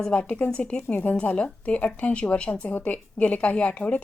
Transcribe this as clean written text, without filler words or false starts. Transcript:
आज व्हॅटिकन सिटीत निधन झालं. ते 88 वर्षांचे होते. गेले काही आठवडे.